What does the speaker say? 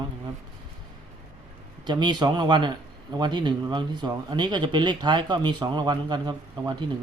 ครับ จะมีสองรางวัลอ่ะรางวัลที่หนึ่งรางวัลที่สองอันนี้ก็จะเป็นเลขท้ายก็มีสองรางวัลเหมือนกันครับรางวัลที่หนึ่ง